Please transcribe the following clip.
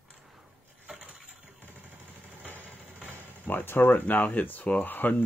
My turret now hits for